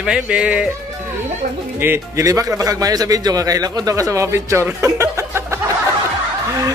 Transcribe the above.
Maybe. Gilibak na bakag mayo sa video nga kailan ko daw ka sa mga picture.